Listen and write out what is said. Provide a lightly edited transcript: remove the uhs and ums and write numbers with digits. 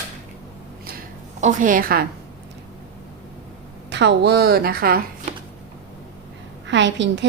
โอเคค่ะ Tower นะคะ High Priestess.